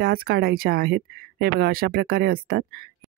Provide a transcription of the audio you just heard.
त्याच काढायच्या आहेत. हे बघा, अशा प्रकारे असतात.